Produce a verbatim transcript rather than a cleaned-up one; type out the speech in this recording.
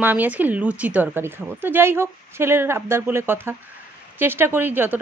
মা আমি আজকে লুচি তরকারি খাবো। তো যাই হোক, ছেলের আবদার বলে কথা, চেষ্টা করি যতটা।